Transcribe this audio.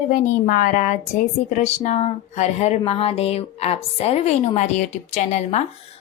સર્વેની મારા જય શ્રી કૃષ્ણ, હર હર મહાદેવ. આપ સર્વેનું મારી યુટ્યુબ ચેનલમાં.